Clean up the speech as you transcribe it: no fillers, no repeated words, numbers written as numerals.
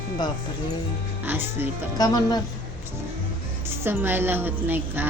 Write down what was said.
बापरे. असली पण. का म्हण मार? समायला होत नाही का?